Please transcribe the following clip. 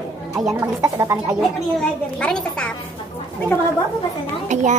Ayan, maglista sa daw kami ayo. Para ni sa SAP. Ayan.